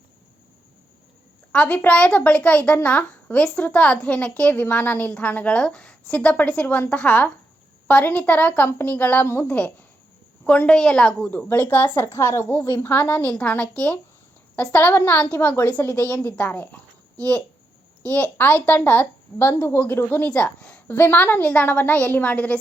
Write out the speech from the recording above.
ಅಭಿಪ್ರಾಯದ ಬಳಿಕ ಇದನ್ನು ವಿಸ್ತೃತ ಅಧ್ಯಯನಕ್ಕೆ ವಿಮಾನ ನಿಲ್ದಾಣಗಳು ಸಿದ್ಧಪಡಿಸಿರುವಂತಹ ಪರಿಣಿತರ ಕಂಪನಿಗಳ ಮುಂದೆ ಕೊಂಡೊಯ್ಯಲಾಗುವುದು. ಬಳಿಕ ಸರ್ಕಾರವು ವಿಮಾನ ನಿಲ್ದಾಣಕ್ಕೆ ಸ್ಥಳವನ್ನು ಅಂತಿಮಗೊಳಿಸಲಿದೆ ಎಂದಿದ್ದಾರೆ. ಎಎಐ ತಂಡ ಬಂದು ಹೋಗಿರುವುದು ನಿಜ. ವಿಮಾನ ನಿಲ್ದಾಣವನ್ನು ಎಲ್ಲಿ ಮಾಡಿದರೆ.